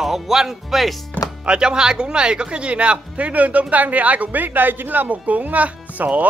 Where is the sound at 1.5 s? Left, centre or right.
Right.